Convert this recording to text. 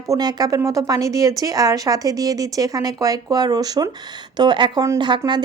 0.75 কাপের মতো পানি দিয়েছি, আর সাথে দিয়ে দিচ্ছি এখানে কয়েক কোয়া রসুন। তো এখন ঢাকনা।